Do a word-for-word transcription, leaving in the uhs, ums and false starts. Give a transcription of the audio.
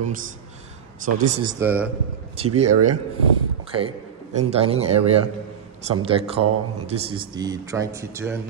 Rooms. So this is the T V area, okay, and dining area, some decor. This is the dry kitchen.